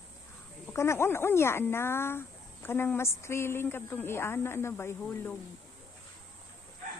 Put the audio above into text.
O kanang unya na kanang mas thrilling kadtong iana na bay hulog.